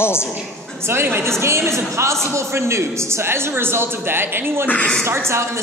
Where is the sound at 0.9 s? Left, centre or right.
Right.